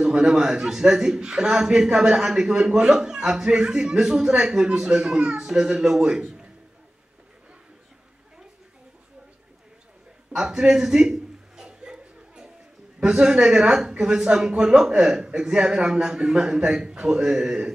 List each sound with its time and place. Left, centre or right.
0.0 s a man's voice: centre
10.3 s chuckle: centre
13.1 s a man's voice: centre